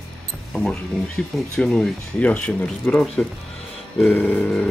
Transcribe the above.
А може, вони всі функціонують. Я ще не розбирався.